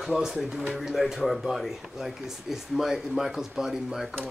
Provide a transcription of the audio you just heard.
Closely do we relate to our body? Like, is Michael's body Michael?